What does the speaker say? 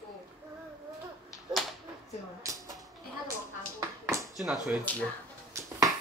这个吗？哎，他怎么爬过去？就拿锤子。